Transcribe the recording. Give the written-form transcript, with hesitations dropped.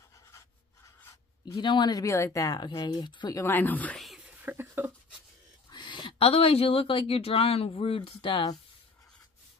You don't want it to be like that, okay? You have to put your line all the way through. Otherwise, you look like you're drawing rude stuff.